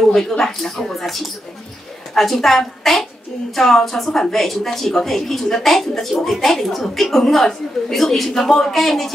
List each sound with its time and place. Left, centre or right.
0.1 s a woman's voice: centre